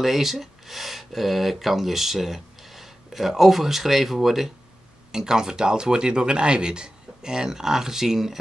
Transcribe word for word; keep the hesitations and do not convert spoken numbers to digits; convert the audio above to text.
Lezen, uh, kan dus uh, uh, overgeschreven worden en kan vertaald worden door een eiwit. En aangezien